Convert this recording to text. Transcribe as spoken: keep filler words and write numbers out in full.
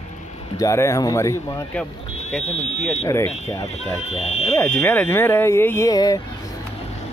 जा रहे हैं हम हमारी। वहाँ क्या कैसे मिलती है? अरे क्या पता है क्या है। अरे अजमेर अजमेर है ये ये है।